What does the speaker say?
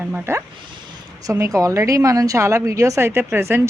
అనమాట. సో మీకు ఆల్రెడీ మనం చాలా వీడియోస్ అయితే ప్రజెంట్.